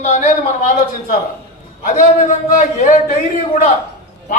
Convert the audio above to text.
అనేది మనం ఆలోచించాలి. అదేవిధంగా ఏ డైరీ కూడా.